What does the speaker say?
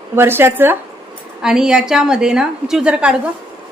वर्षाचं. आणि याच्यामध्ये ना, चिव जरा काढ ग.